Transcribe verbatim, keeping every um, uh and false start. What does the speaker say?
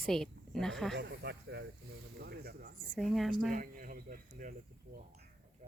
ษตรนะคะ Bra kontakter här i kommunen med olika สวยงามมาก restauranger har vi börjat fundera lite på.